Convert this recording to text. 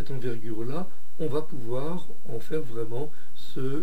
Envergure-là, on va pouvoir en faire vraiment ce